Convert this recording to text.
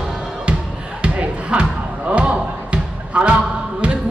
哎，太好了哦！好了，我们的。